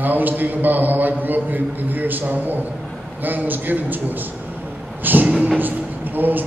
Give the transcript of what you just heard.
I always think about how I grew up in here in Samoa. Nothing was given to us. The shoes, the clothes.